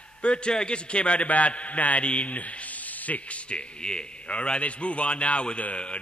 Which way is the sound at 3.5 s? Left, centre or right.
Left.